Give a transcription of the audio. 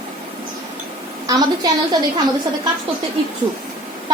আমাদের চ্যানেলটা দেখে আমাদের সাথে কাজ করতে ইচ্ছুক।